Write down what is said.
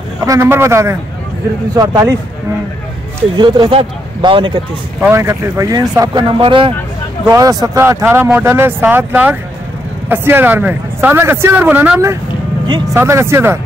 अपना नंबर बता दें। 0348 063 5231। 5231। भैया इन साहब का नंबर है। 2017-18 मॉडल है, 7,80,000 में। 7,80,000 बोला ना आपने? जी। 7,80,000।